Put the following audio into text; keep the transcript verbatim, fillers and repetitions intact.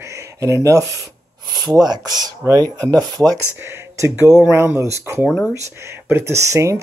and enough flex, right? Enough flex to go around those corners, but at the same